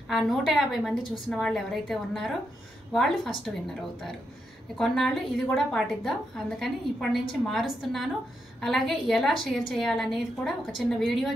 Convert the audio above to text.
ఆ 150 మంది చూసిన వాళ్ళు ఎవరైతే ఉన్నారో వాళ్ళు ఫస్ట్ విన్నర్ అవుతారు. కొన్నాళ్ళు ఇది కూడా పాటిద్దాం. అందుకని ఇప్పటి నుంచి మారుస్తున్నాను. అలాగే ఎలా షేర్ చేయాలనేది కూడా ఒక చిన్న వీడియో.